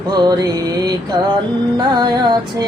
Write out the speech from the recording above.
পরে কান্নায় আছে।